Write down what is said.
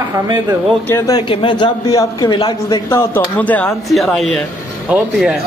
हमीद वो कहते हैं कि मैं जब भी आपके व्लॉग्स देखता हूँ तो मुझे हंसी आ रही है होती है।